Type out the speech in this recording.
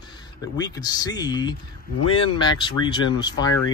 That we could see when MaxRegen was firing.